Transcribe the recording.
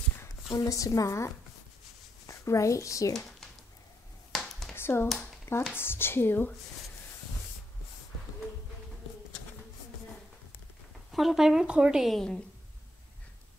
On this mat right here. So that's two. Hold up, I'm recording.